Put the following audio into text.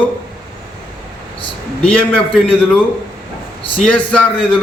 DMFT నిధులు, CSR నిధులు.